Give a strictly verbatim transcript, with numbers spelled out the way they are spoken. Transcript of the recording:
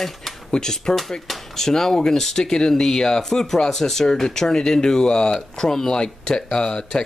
Which is perfect. So now we're gonna stick it in the uh, food processor to turn it into uh, crumb-like te uh, texture.